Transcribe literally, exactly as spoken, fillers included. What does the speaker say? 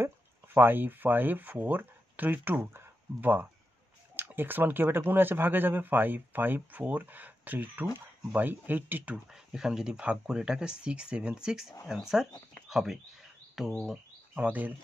Five five four three two বা x one কী হবে? এটা গুণে আছে, ভাগে যাবে, five five four three two by eighty two. এখানে যদি ভাগ করে এটাকে six seven six answer হবে। তো আমাদের।